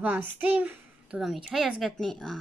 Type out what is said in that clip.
Van Steam, tudom így helyezgetni.